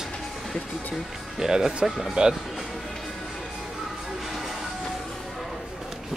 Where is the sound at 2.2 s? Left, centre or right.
Right.